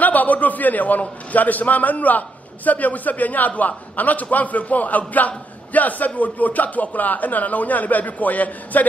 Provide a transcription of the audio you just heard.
Nana Baabodwo fie ne ɛwɔ no, nti adehyema ma nnura sɛbea mu sɛbea nya adoa anɔkye kwan frimpɔn adwa yɛ sɛbi otwa toɔ koraa ɛna Nana onyaa ne baabi kɔɔyɛ sɛdeɛ.